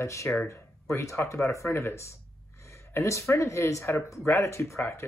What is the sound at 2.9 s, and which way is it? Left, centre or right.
Speech, left.